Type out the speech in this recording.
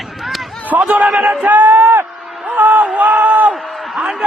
সজোরে মেরেছে। ও ওয়াও!